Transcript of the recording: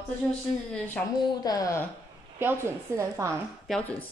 这就是小木屋的标准四人房，标准。